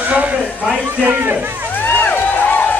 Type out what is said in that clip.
Trumpet, Mike Davis.